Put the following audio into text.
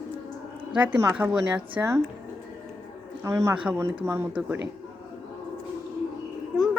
রাতে মাখাবো নি। আচ্ছা, আমি মাখাবো নি তোমার মতো করে। তুমি।